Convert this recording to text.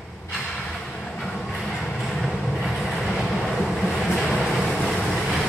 (no speech)